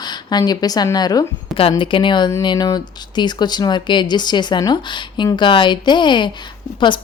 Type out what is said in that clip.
అని చెప్పేసి అన్నారు. ఇంకా అందుకనే నేను తీసుకొచ్చిన వరకే అడ్జస్ట్ చేశాను. ఇంకా అయితే పసుపు.